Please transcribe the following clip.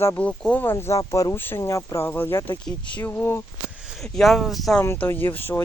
Заблокован за порушення правил. Я такий: "Чого?" Я сам тоді в шоці.